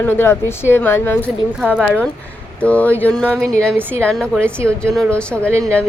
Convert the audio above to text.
ওদের অফিসে মাছ মাংস ডিম খাওয়া বারণ, তো ওই জন্য আমি নিরামিষই রান্না করেছি। ওর জন্য রোজ সকালে নিরামিষ।